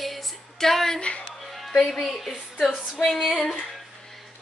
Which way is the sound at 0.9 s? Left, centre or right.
Left.